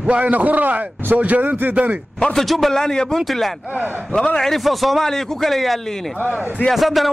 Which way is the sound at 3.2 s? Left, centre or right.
Centre.